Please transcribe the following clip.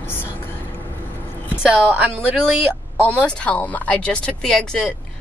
So good. So I'm literally almost home. I just took the exit.